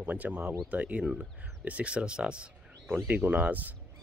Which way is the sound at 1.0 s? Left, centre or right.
Centre.